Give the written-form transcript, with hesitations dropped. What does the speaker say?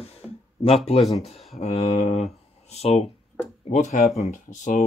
Not pleasant. So what happened? So